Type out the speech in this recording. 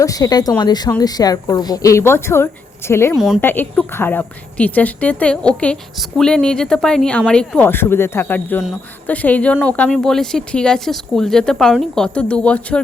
সেটাই তোমাদের সঙ্গে শেয়ার করব। এই বছর ছেলের মনটা একটু খারাপ, টিচার্স ডেতে ওকে স্কুলে নিয়ে যেতে পারিনি আমার একটু অসুবিধে থাকার জন্য। তো সেই জন্য ওকে আমি বলেছি ঠিক আছে স্কুল যেতে পারোনি, গত 2 বছর।